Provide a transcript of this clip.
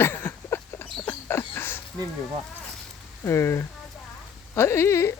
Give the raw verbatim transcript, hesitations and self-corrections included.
นิ่มอยู่พ่อ เออ เอ้ย